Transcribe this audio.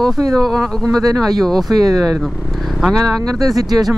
Of ചെയ്ത് നോക്കുമ്പോഴത്തേനും അയ്യോ of ചെയ്തായിരുന്നു. അങ്ങനത്തെ സിറ്റുവേഷൻ.